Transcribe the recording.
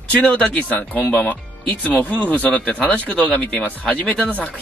中年おたけしさん、こんばんは。いつも夫婦揃って楽しく動画見ています。初めての作